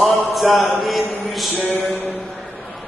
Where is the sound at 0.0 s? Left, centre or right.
Centre.